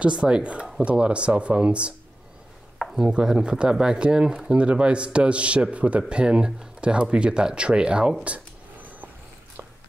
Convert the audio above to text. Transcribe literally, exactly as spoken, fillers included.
just like with a lot of cell phones. And we'll go ahead and put that back in, and the device does ship with a pin to help you get that tray out.